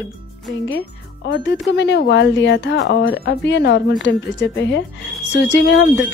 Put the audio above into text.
लेंगे। और दूध को मैंने उबाल लिया था और अब ये नॉर्मल टेम्परेचर पे है। सूजी में हम दूध।